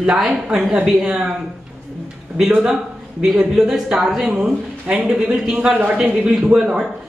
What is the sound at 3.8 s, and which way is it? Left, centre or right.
Speech, centre.